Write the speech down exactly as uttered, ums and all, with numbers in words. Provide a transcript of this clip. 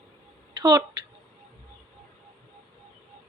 ঠোঁট।